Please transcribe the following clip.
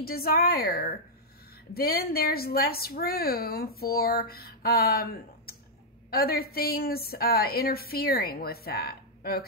Desire, then there's less room for other things interfering with that.